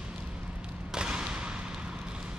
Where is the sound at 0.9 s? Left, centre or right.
Right.